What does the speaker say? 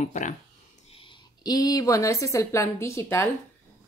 Y bueno, este es el plan digital.